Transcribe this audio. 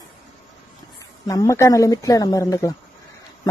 நமக்கான லிமிட்டில் நம்ம இருந்துக்கலாம்.